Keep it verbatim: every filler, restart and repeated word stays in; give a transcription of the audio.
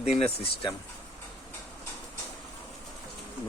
দিনের সিস্টেম।